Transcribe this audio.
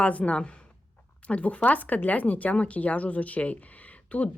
Двохфазка для зняття макіяжу з очей. Тут